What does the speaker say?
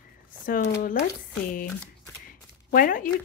So let's see. Why don't you